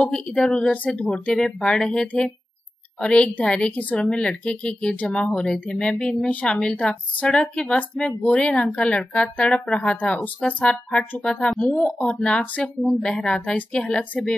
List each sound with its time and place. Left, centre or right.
0.0 s a woman's voice: centre